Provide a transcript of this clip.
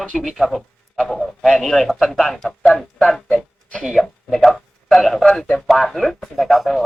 ชีวิตครับผมครับผมแค่นี้เลยครับสั้นๆครับ สั้นๆแต่เฉียบนะครับ สั้นๆแต่บาดลึกนะครับ